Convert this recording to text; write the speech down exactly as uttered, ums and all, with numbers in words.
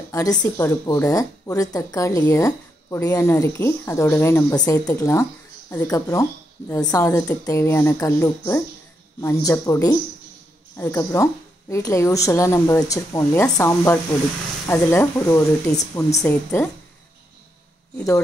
அரிசி பருப்போட ஒரு தக்காளியை பொடியாக நறுக்கி அதோடவே நம்ம சேர்த்துக்கலாம். அதுக்கப்புறம் இந்த சாதத்துக்கு தேவையான கல்லுப்பு, மஞ்சள் பொடி, அதுக்கப்புறம் வீட்டில் யூஸ்வலாக நம்ம வச்சுருப்போம் இல்லையா சாம்பார் பொடி, அதில் ஒரு ஒரு டீஸ்பூன் சேர்த்து இதோட.